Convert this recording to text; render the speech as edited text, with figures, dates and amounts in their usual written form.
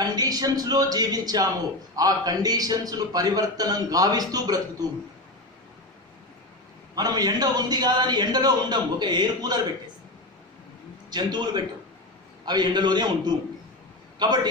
కండిషన్స్లో జీవించామో ఆ కండిషన్స్ను పరివర్తనం గావిస్తూ బ్రతుకుతూ ఉంటాం. మనం ఎండ ఉంది కాదని ఎండలో ఉండం, ఒక ఎయిర్ కూలర్ పెట్టేసి జంతువులు పెట్టం, అవి ఎండలోనే ఉంటూ ఉంటాయి. కాబట్టి.